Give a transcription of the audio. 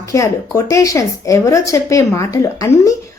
వాక్యాలు, కొటేషన్స్, ఎవరో చెప్పే మాటలు అన్నీ.